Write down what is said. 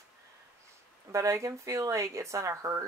But I can feel like it's gonna hurt.